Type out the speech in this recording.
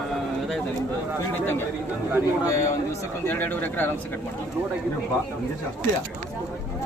ಇದಾಗಿದೆ ನಿಮ್ಮದು ಫೀಲ್ಡ್ ಇದ್ದಂಗೆ. ನಿಮಗೆ ಒಂದು ದಿವ್ಸಕ್ಕೆ ಒಂದು 2-2.5 ಎಕರೆ ಆರಾಮ್ಸೆ ಕಟ್ ಮಾಡ್ತಾರೆ. ಒಂದ್ ದಿವಸ ಅಷ್ಟೇ.